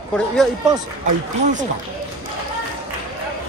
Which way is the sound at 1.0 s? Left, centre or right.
Right.